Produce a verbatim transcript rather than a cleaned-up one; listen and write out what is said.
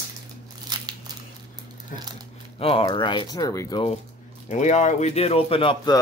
All right, there we go. And we are, we did open up the